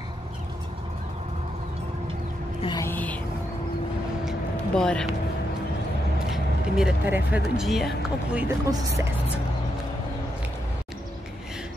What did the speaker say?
Aí. Bora. Primeira tarefa do dia concluída com sucesso.